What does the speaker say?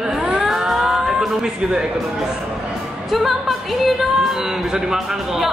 Ekonomis gitu, ekonomis. Cuma 4 ini doang. Bisa dimakan kok. Ya.